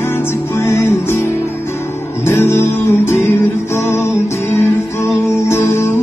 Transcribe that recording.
Consequence. Hello, beautiful, beautiful.